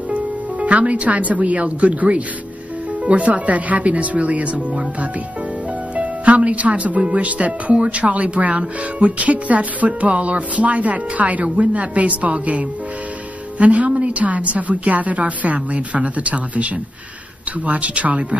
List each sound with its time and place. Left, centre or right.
0.1 s speech: right
5.9 s speech: right